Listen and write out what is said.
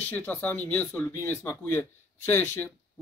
Się czasami mięso lubimy, smakuje, przejeść się.